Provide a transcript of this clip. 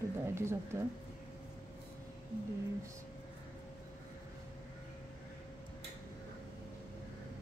To the edges of the leaves.